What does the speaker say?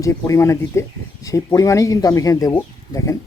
যে পরিমাণে দিতে সেই পরিমাণেই কিন্তু আমি এখানে দেবো। দেখেন।